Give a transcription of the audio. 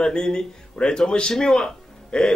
Nini, unaitwa mheshimiwa.